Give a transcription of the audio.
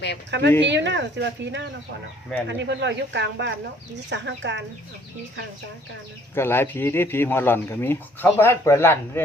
คันมันผีอยู่หน้าก็สิว่าผีหน้าเนาะพ่อเนาะ แม่น อันนี้เพิ่นว่าอยู่กลางบ้านเนาะอยู่สหการณ์อ้าวผีข้างสหการณ์นะ ก็หลายผีที่ผีหัวหล่อนก็มี เขาบ่ทันเปิดร้าน